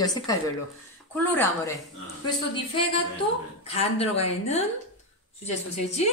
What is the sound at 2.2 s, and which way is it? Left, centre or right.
A woman's voice, centre.